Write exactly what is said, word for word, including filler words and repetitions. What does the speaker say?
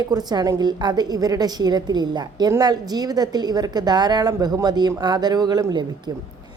കുറിച്ചാണെങ്കിൽ അത് ഇവരുടെ ശീലത്തിലില്ല. എന്നാൽ ജീവിതത്തിൽ ഇവർക്ക് ധാരാളം ബഹുമതിയും ആദരവുകളും ലഭിക്കും.